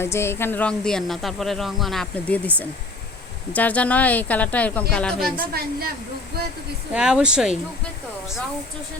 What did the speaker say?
যে এখানে রং দিয়েন না, তারপরে রং মানে আপনি দিয়ে দিছেন, যার জন্য এই কালারটা এরকম কালার হয়ে গেছে। হ্যাঁ, অবশ্যই। ঢুকবে তো রং চুষে।